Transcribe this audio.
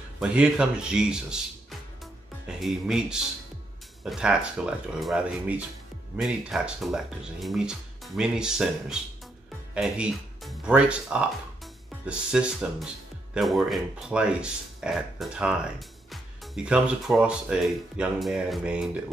But here comes Jesus, and he meets a tax collector, or rather he meets many tax collectors, and he meets many sinners, and he breaks up the systems that were in place at the time. He comes across a young man named